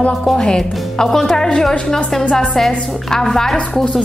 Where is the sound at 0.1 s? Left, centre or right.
Centre.